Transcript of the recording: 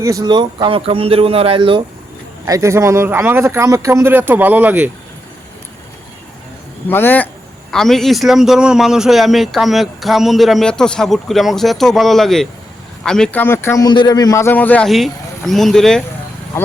গেছিলো কামাখ্যা মন্দির, ওনার আইলো, আইতেছে মানুষ। আমার কাছে কামাখ্যা মন্দির এত ভালো লাগে, মানে আমি ইসলাম ধর্মের মানুষ হয়ে আমি কামাখ্যা মন্দির আমি এত সাপোর্ট করি, আমার কাছে এত ভালো লাগে। আমি কামাখ্যা মন্দিরে আমি মাঝে মাঝে আহি, আমি মন্দিরে।